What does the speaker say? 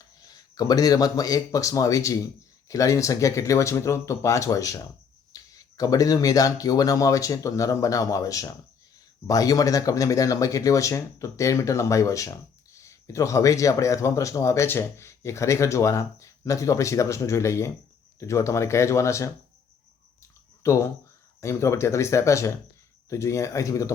કબડ્ડીની રમતમાં એક પક્ષમાં અવેજી ખેલાડીની સંખ્યા કેટલી હોય છે મિત્રો? તો 5 હોય છે. કબડ્ડીનું મેદાન કેવું બનાવવામાં આવે છે? તો નરમ બનાવવામાં આવે છે. ભાઈઓ માટેના કબડ્ડીના મેદાનની લંબાઈ કેટલી હોય છે? તો 13 મીટર લંબાઈ હોય છે. મિત્રો, હવે જે આપણે અથવા પ્રશ્નો આપ્યા છે એ ખરેખર જોવાના નથી, તો આપણે સીધા પ્રશ્નો જોઈ લઈએ. તો જો તમારે કયા જોવાના છે? તો અહીં મિત્રો આપણે 43 આપ્યા છે. તો જો અહીંયા અહીંથી મિત્રો.